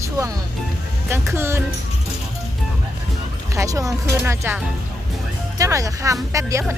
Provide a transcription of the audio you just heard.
ช่วง กลางคืน ขายช่วงกลางคืนเนาะจ้ะ จังหน่อยกับคำแป๊บเดียวเพิ่น